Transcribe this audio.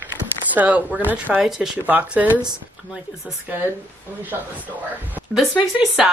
So we're gonna try tissue boxes. I'm like, is this good? Let me shut this door. This makes me sad.